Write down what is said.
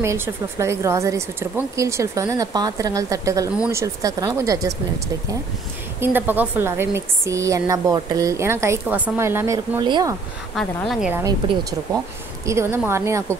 மேல் ஷெல்ஃபில் ஃபுல்லாகவே கிராசரிஸ் வச்சுருப்போம். கீழ் ஷெல்ஃபில் வந்து அந்த பாத்திரங்கள், தட்டுகள், 3 ஷெல்ஃப் தான் இருக்கிறனால கொஞ்சம் அட்ஜஸ்ட் பண்ணி வச்சுருக்கேன். இந்த பக்கம் ஃபுல்லாகவே மிக்சி, எண்ணெய் பாட்டில், ஏன்னா கைக்கு வசமாக எல்லாமே இருக்கணும் இல்லையா, அதனால் நாங்கள் எல்லாமே இப்படி வச்சுருக்கோம். இது வந்து மார்னிங் நான் குக்